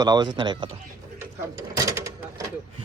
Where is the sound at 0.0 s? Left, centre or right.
Centre.